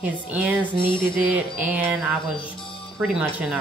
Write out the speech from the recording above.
His ends needed it, and I was pretty much in a